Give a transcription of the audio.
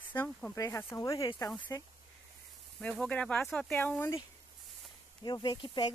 Ração, comprei ração hoje, eles estão sem. Mas eu vou gravar só até onde eu ver que pega.